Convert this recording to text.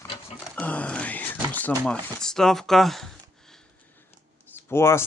Ай, ну, сама підставка. З пластику.